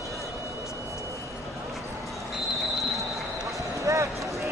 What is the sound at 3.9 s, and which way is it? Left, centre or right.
Basketball bounce, right.